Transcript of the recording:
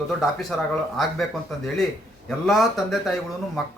ದೊಡ್ಡ ಆಫೀಸರ್ ಆಗಬೇಕು ಅಂತಂದೇಳಿ ಎಲ್ಲ ತಂದೆ ತಾಯಿಗಳು ಮಕ್ಕಳು.